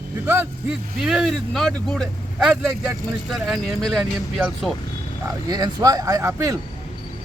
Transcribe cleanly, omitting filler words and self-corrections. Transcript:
Because his behavior is not good as like that minister and MLA and MP also. Hence why I appeal.